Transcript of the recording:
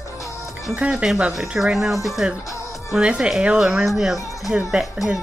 I'm kind of thinking about Victor right now because when they say Ale, it reminds me of his.